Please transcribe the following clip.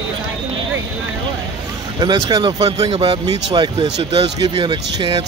I can be great no matter what. And that's kind of the fun thing about meets like this. It does give you a chance.